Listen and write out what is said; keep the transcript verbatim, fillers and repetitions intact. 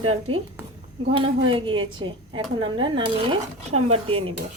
ডালটি ঘন হয়ে গিয়েছে, এখন আমরা নামিয়ে সম্বার দিয়ে নিব।